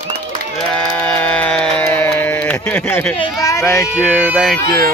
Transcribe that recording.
Yay! Thank you, thank you.